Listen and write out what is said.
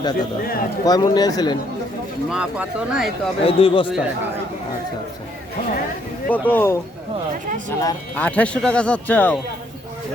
টাকা দর। কয় মন নিয়ে আসছিলেন? মা পাতো নাই তবে। এই দুই বস্তা। আচ্ছা আচ্ছা। কত? 2800 টাকা চাচ্ছাও।